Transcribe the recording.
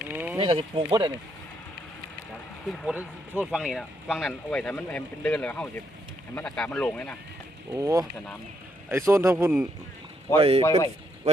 นี่ก็สิปลูกเบิดเลยนี่ คือปลูกโซนฝั่งนี้นะ ฝั่งนั้นเอาไว้ถ้ามันให้มันเป็นเดิ่นแล้วเฮาสิให้มันอากาศมันโล่งเลยนะ โอ้ สนาม ไอ้โซนทางพุ้น ปล่อยไว้ ไว้